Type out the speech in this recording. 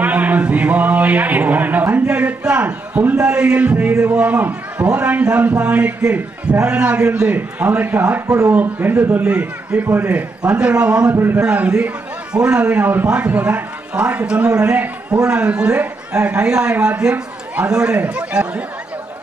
நம சிவாய ஓம். அஞ்செழுத்தால் குண்டலியில் செய்து ஓமம் கோதண்டம் சாணிக்கில் சேடனாக இருந்து அவனுக்கு ஆட்படுவோம் என்று சொல்லி இப்போது வந்தவிழா ஓம சொல்லி பூர்ணாவதி. பூர்ணாவதி நான் ஒரு பாட்டு சொல்றேன். பாட்டு சொன்ன உடனே பூர்ணாவதி போது கைலாய வாத்தியம் அதோடு.